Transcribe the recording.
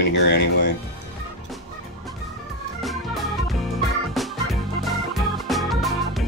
Here anyway?